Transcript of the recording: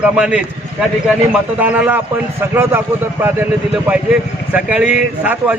प्रमाणेच त्या ठिकाणी मतदानाला आपण सगळ्यात अगोदर प्राधान्य दिलं पाहिजे. सकाळी 7 वाजे.